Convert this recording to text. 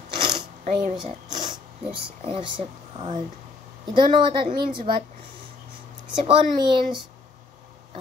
I have sipon. You don't know what that means, but sipon means.